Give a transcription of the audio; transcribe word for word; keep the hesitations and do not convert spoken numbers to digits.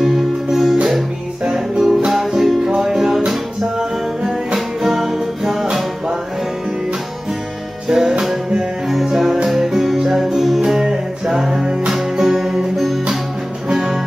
ยังมีแสงดวงดาวจะคอยนำทางให้เราก้าวไป เธอแน่ใจ ฉันแน่ใจ